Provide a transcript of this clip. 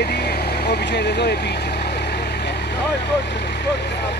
Običaj da dole piće. Aj, točno, točno.